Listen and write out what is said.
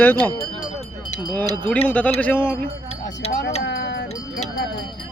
मग बरं, जोडी मग दाताला कशी आहे मग आपली?